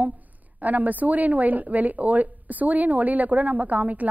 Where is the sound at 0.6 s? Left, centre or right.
Right.